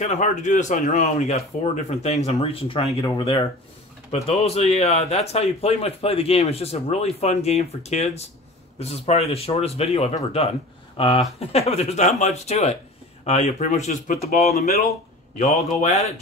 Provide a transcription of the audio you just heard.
Kind of hard to do this on your own. You got four different things. I'm reaching, trying to get over there. But those are that's how you pretty much play the game. It's just a really fun game for kids. This is probably the shortest video I've ever done. But there's not much to it. You pretty much just put the ball in the middle. You all go at it.